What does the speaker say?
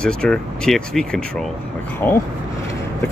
Resistor TXV control. Like, huh? The